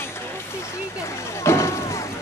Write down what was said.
What did you get?